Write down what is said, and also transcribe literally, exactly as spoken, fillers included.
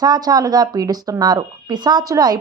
పిశాచాలుగా పీడిస్తున్నారు. పిశాచులు.